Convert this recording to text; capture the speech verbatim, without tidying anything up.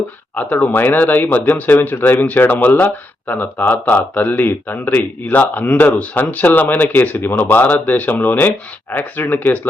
అతడు మైనర్ అయి మద్యం సేవించి డ్రైవింగ్ చేయడం వల్ల తన తాత, తల్లి, తండ్రి ఇలా అందరూ. సంచలనమైన కేసు ఇది. మన భారతదేశంలోనే యాక్సిడెంట్ కేసుల.